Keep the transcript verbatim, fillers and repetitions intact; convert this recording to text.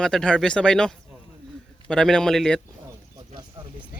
Mga third harvest na ba, no? Marami nang maliliit. Oh, pag last harvest na.